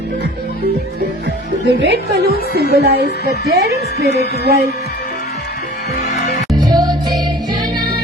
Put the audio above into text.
The red balloons symbolize the daring spirit while